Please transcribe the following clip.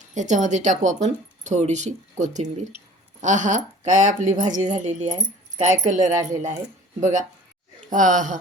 याच्यामध्ये टाकू आपण थोडीशी कोथिंबीर. आहा, काय आपली भाजी झालेली आहे, काय कलर आलेला आहे बघा. आहा.